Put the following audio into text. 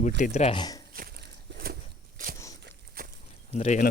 ಬಿಟ್ಟಿದ್ರೆ ಅಂದರೆ ಏನು.